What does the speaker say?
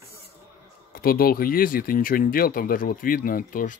Кто долго ездит и ничего не делал, там даже вот видно то,